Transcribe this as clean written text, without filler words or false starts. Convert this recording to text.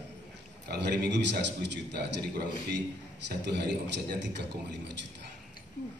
Kalau hari Minggu bisa 10 juta, jadi kurang lebih satu hari omsetnya 3,5 juta.